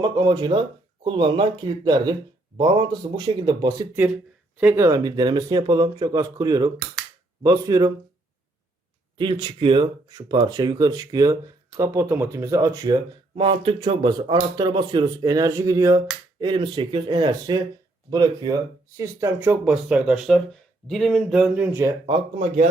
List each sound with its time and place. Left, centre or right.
0.0 s speech: centre
4.0 s speech: centre
9.1 s speech: centre
22.0 s speech: right